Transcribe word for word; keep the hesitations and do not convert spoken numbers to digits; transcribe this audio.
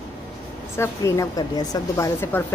सब clean up कर दिया, सब दोबारा से परफेक्ट।